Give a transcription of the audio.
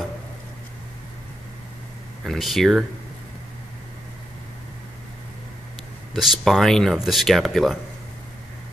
And here, the spine of the scapula.